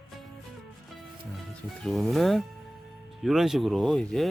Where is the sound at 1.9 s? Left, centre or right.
Centre.